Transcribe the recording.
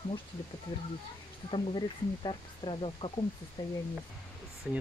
Можете ли подтвердить, что там, говорят, санитар пострадал, в каком состоянии?